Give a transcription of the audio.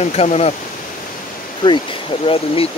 Coming up creek. I'd rather meet